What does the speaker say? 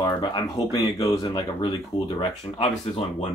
But I'm hoping it goes in like a really cool direction. Obviously, there's only one